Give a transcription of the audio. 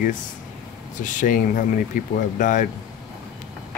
It's a shame how many people have died.